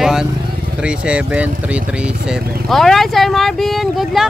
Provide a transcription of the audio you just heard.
1 37337. Alright, Sir Marvin. Good luck.